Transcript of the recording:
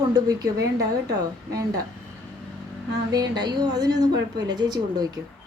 കൊണ്ടുപോയിക്കോ, വേണ്ട കേട്ടോ, വേണ്ട. ആ വേണ്ട, അയ്യോ അതിനൊന്നും കുഴപ്പമില്ല, ചേച്ചി കൊണ്ടുപോയിക്കോ.